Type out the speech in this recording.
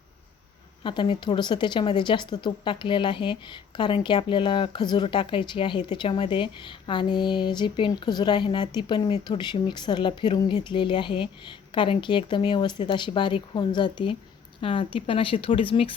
आता मी थोडंसं त्याच्यामध्ये जास्त तूप टाकलेलं आहे, कारण की आपल्याला खजूर टाकायची आहे त्याच्यामध्ये. आणि जी पेंट खजूर आहे ना, ती पण मी थोडीशी मिक्सरला फिरून घेतलेली आहे, कारण की एकदम व्यवस्थित अशी बारीक होऊन जाते. ती पण अशी थोडीच मिक्स.